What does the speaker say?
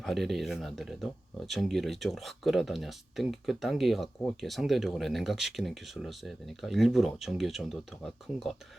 발열이 일어나더라도 전기를 이쪽으로 확 끌어당겨 당겨 갖고 이렇게 상대적으로 냉각시키는 기술로 써야 되니까 일부러 전기 전도도가 큰 것.